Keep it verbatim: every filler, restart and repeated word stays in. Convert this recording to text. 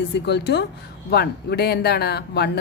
Is equal to one. ഇവിടെ എന്താണ്? One.